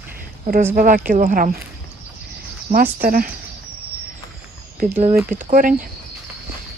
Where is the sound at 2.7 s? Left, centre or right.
Right.